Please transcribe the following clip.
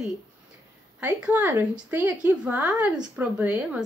Aí, claro, a gente tem aqui vários problemas.